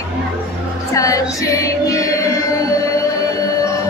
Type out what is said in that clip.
Touching you.